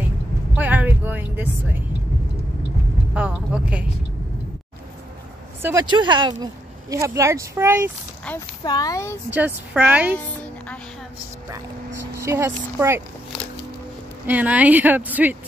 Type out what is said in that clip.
Why are we going this way? Oh, okay. So what you have? You have large fries? I have fries. Just fries? And I have Sprite. She has Sprite. And I have sweet.